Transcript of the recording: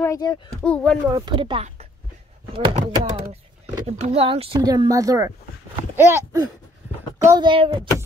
Right there. Ooh, one more. Put it back where it belongs. It belongs to their mother. Go there. Just.